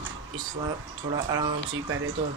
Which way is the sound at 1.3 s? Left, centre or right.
Centre.